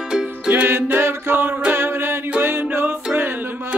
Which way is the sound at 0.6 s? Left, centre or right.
Right.